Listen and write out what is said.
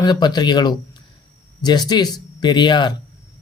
ಪತ್ರಿಕೆಗಳು ಜಸ್ಟಿಸ್ ಪೆರಿಯಾರ್.